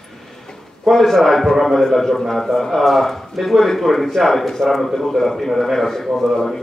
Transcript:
Quale sarà il programma della giornata? Le due letture iniziali, che saranno tenute la prima da me e la seconda dall'amico